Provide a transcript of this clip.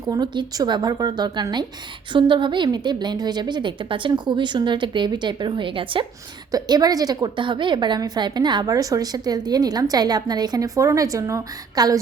কোনো কিচ্ছু ব্যবহার করার দরকার নাই, সুন্দরভাবে এমনিতেই ব্লেন্ড হয়ে যাবে। যে দেখতে পাচ্ছেন খুবই সুন্দর একটা গ্রেভি টাইপের হয়ে গেছে। তো এবারে যেটা করতে হবে, এবারে আমি ফ্রাই প্যানে আবারও সরিষার তেল দিয়ে নিলাম। চাইলে আপনারা এখানে ফোড়নের জন্য কালো